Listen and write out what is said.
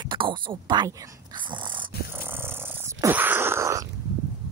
So bye.